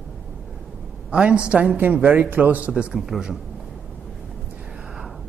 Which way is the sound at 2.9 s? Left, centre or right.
Centre.